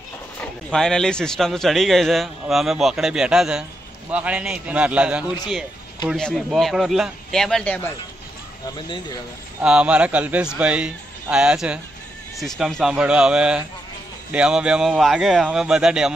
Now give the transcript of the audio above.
Finally system તો ચડી ગઈ છે. હવે અમે બોકડે બેઠા છે. બોકડે નહીં, અમે આટલા જણ. ખુરશી. ખુરશી, બોકડો એટલે ટેબલ, ટેબલ. અમે નહીં દેખાતા. આ અમારા કલ્પેશભાઈ આયા છે સિસ્ટમ સાંભળવા. હવે ડેમો બેમો વાગે, અમે બધા ડેમો.